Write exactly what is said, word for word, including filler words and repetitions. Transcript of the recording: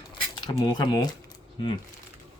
แคบหมูแคบหมูอืม